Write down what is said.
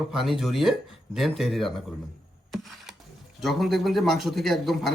পানি ঝরিয়ে দেন তেহরি রান্না করবেন। যখন দেখবেন যে মাংস থেকে একদম পানি